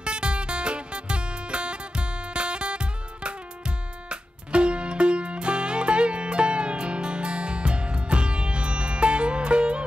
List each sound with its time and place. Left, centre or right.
0.0 s music: right